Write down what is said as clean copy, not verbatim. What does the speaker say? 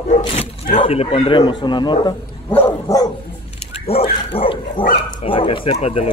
Aquí le pondremos una nota para que sepa de lo